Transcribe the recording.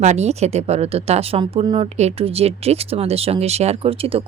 বানিয়ে খেতে পারো। তো তার সম্পূর্ণ A to Z tricks তোমাদের সঙ্গে শেয়ার করছি। তো।